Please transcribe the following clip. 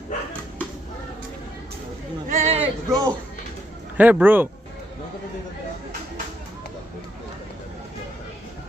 Hey, bro. Hey bro.